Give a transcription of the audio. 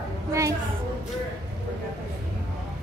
Nice.